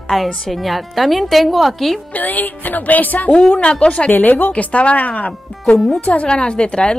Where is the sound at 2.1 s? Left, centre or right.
Left.